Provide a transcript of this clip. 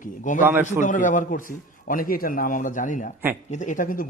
গমের ভুসি আমরা ব্যবহার করছি, অনেকে এটার নাম আমরা জানি না, কিন্তু এটা কিন্তু।